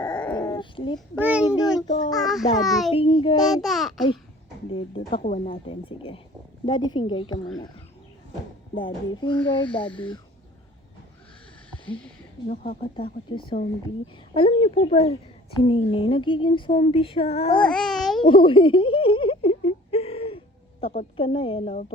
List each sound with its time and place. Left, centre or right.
0.0 s babbling: centre
0.9 s a child's voice: centre
2.9 s speech: centre
3.5 s a child's voice: centre
5.1 s speech: left
8.7 s speech: centre
12.5 s speech: left
17.6 s babbling: centre
18.2 s whimper: centre
20.8 s speech: left